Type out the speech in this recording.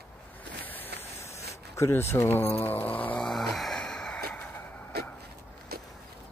그래서.